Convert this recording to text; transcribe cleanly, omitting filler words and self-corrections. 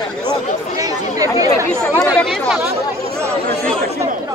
Entrevista lá.